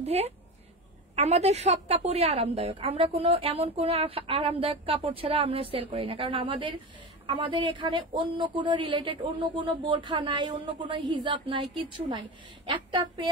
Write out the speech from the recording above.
আমাদের সব কাপড়ই আরামদায়ক। আমরা এমন কোনো আরামদায়ক কাপড় ছাড়া আমরা সেল করি না, কারণ আমাদের এখানে অন্য কোনো রিলেটেড অন্য কোনো বোরখা নাই, অন্য কোনো হিজাব নাই, কিচ্ছু নাই। একটা।